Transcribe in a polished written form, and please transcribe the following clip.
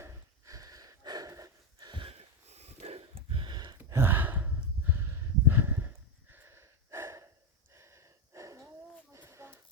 야.